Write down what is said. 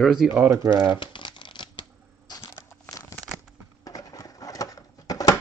Jersey autograph.